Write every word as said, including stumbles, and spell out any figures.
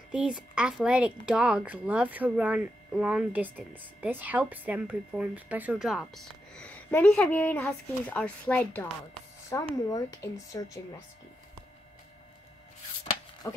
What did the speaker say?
These athletic dogs love to run long distance. This helps them perform special jobs. Many Siberian Huskies are sled dogs. Some work in search and rescue. Okay.